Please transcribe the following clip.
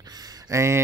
And